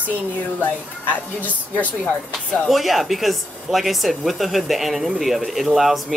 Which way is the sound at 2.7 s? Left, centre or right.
Centre.